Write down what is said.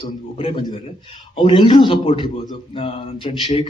ಒಂದು ಒಬ್ಬರೇ ಬಂದಿದ್ದಾರೆ. ಅವರೆಲ್ಲರೂ ಸಪೋರ್ಟ್ ಇರ್ಬೋದು. ನನ್ನ ಫ್ರೆಂಡ್ ಶೇಖರ್.